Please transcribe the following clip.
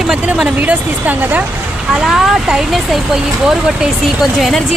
మధ్యలో మనం వీడియోస్ తీస్తాం కదా, అలా టైర్డ్నెస్ అయిపోయి బోరు కొట్టేసి కొంచెం ఎనర్జీ.